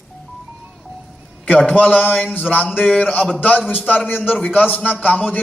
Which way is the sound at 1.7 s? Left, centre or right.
Left.